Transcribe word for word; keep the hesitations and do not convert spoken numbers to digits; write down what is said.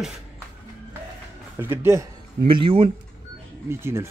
القداه مليون ميتين الف.